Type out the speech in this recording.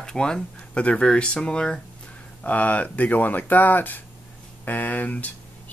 One, but they're very similar. They go on like that, and